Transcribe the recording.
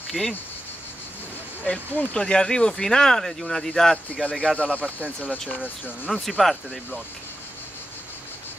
È il punto di arrivo finale di una didattica legata alla partenza e all'accelerazione. Non si parte dai blocchi.